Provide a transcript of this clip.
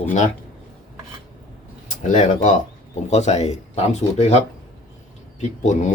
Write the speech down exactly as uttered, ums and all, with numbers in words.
ผมนะ อันแรกแล้วก็ผมก็ใส่ตามสูตรด้วยครับ พริกป่น